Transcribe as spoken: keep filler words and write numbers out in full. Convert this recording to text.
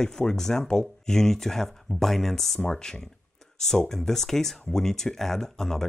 For example, you need to have Binance Smart Chain. So in this case, we need to add another.